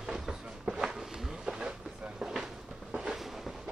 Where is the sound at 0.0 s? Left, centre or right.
Centre.